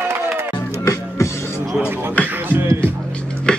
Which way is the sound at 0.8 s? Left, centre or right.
Left.